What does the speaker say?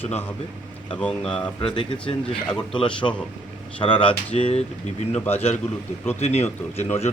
আলোচনা হবে এবং আপনারা দেখেছেন যে আগরতলা সহ সারা রাজ্যের বিভিন্ন বাজারগুলোতে প্রতিনিয়ত যে নজর।